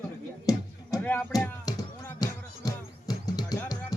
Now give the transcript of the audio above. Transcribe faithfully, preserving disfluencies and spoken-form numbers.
હવે આપણે આ પોણા બે વર્ષમાં અઢાર હજાર.